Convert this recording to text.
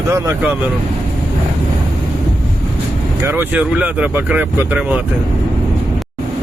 Да, на камеру. Короче, руля треба крепко тримати.